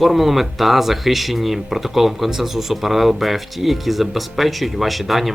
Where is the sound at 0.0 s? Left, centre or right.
Centre.